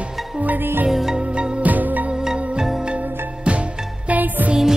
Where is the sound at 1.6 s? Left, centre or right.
Right.